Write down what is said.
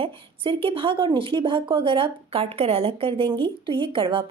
सिर के भाग और निचले भाग को अगर आप काट कर अलग कर देंगी तो ये कड़वा।